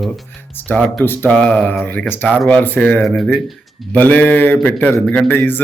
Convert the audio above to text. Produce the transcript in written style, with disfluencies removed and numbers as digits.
Star to star, ఇక star వార్సే అనేది భలే పెట్టారు. ఎందుకంటే ఈజ్.